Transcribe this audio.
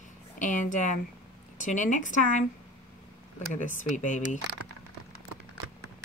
And tune in next time. Look at this sweet baby.